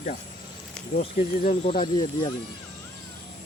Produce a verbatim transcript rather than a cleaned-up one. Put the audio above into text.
দশ কেজি জন গোটা দিয়ে দিয়ে দেবেন।